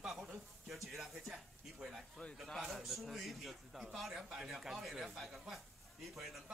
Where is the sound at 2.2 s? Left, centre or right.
Left.